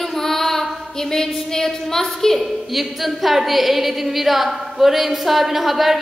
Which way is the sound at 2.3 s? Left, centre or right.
Centre.